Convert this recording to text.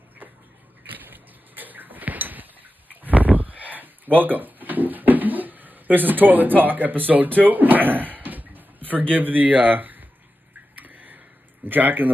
Welcome. This is Toilet Talk, episode 2. Forgive the Jack in the